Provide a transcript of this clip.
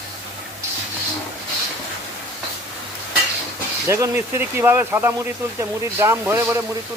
দেখুন মিস্ত্রি কিভাবে সাদা মুড়ি তুলছে, মুড়ির ড্রাম ভরে ভরে মুড়ি তুলছে।